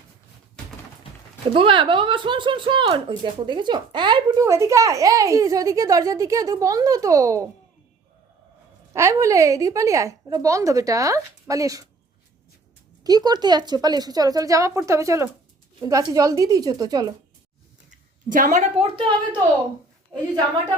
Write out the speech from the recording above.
বাবা বাবা বাবা, শোন শোন শোন, ওই দেখো, দেখেছো? এই পুটু, এদিকে আয়, এই ওদিকে দরজার দিকে, ওদিকে বন্ধ তো। এই বলে এদিকে পালিয়ে আয়, ওটা বন্ধ বেটা, পালিয়ে এসো। কি করতে যাচ্ছ? পালিয়ে এসো, চলো চলো, জামা পরতে হবে, চলো। গাছে জল দিয়ে দিয়েছো তো, চলো, জামাটা পরতে হবে তো। এই যে জামাটা।